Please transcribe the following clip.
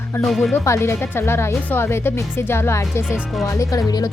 నువ్వులు, పల్లీలు అయితే చల్లరాయి. సో అవి అయితే మిక్సీ జార్లో యాడ్ చేసేసుకోవాలి. ఇక్కడ వీడియోలో.